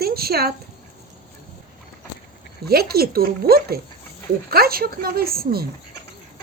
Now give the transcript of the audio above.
Дитинчат. Які турботи у качок навесні?